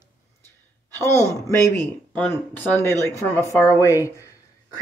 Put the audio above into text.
Home, maybe, on Sunday, like from a far away.